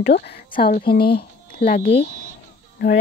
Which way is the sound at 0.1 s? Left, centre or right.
Left.